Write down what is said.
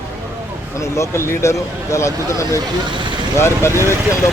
మన local leader, చాలా అద్భుతమైన వ్యక్తి. వారి పర్యవేక్షణలో.